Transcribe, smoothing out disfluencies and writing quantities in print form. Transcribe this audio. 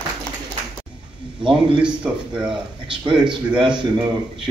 Long list of the experts with us, you know.